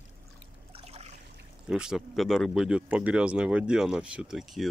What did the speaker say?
Потому что когда рыба идет по грязной воде, она все-таки